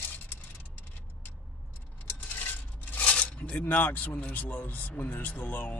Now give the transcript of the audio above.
It knocks when there's lows, when there's the low.